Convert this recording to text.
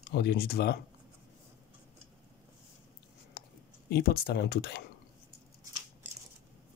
Odjąć 2. I podstawiam tutaj.